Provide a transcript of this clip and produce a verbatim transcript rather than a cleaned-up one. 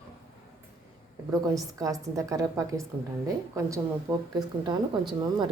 ఇప్పుడు కొంచెం కాస్తంత కరివేపాకు వేసుకుంటాను అండి. కొంచెం పోపుకి వేసుకుంటాను, కొంచెం.